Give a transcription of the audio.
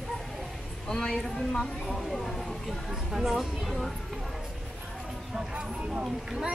Ona i robi No.